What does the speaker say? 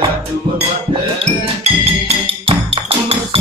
දුව මට.